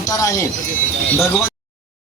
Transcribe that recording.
आहे. भगवंत.